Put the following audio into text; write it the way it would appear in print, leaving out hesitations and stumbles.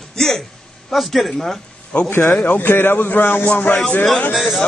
Yeah, let's get it, man. Okay, that was round one right there. That